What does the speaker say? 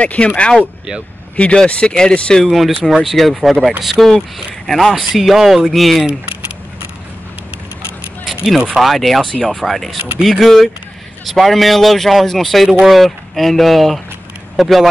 Check him out. Yep. He does sick edits too. We're gonna do some work together before I go back to school. And I'll see y'all again, you know, Friday. I'll see y'all Friday. So be good. Spider-Man loves y'all. He's gonna save the world. And hope y'all like.